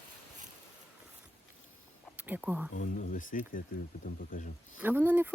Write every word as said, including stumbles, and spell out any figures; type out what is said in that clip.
Якого? Он висить, я тобі потім покажу. А воно не.